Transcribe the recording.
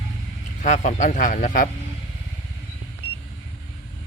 ค่าความต้านทานนะครับ